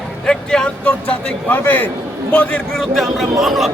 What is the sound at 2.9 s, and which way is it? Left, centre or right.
Speech, centre.